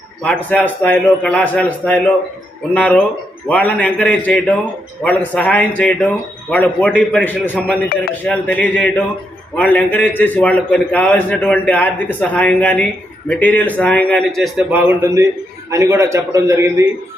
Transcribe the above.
పాఠశాల స్థాయిలో, కళాశాల స్థాయిలో ఉన్నారో వాళ్ళని ఎంకరేజ్ చేయటం, వాళ్ళకి సహాయం చేయటం, వాళ్ళ పోటీ పరీక్షలకు సంబంధించిన విషయాలు తెలియజేయటం, వాళ్ళని ఎంకరేజ్ చేసి వాళ్ళకి కొన్ని కావాల్సినటువంటి ఆర్థిక సహాయం కానీ మెటీరియల్ సహాయం కానీ చేస్తే బాగుంటుంది అని కూడా చెప్పడం జరిగింది.